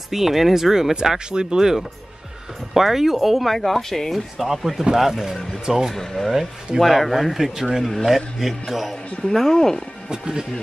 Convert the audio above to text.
Theme in his room. It's actually blue. Why are you oh my goshing? Stop with the Batman. It's over, all right? You Whatever. Got one picture in, let it go. No.